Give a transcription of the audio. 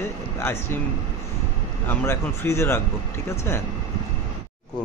Ice cream আমরা এখন ফ্রিজে রাখবো, ঠিক আছে?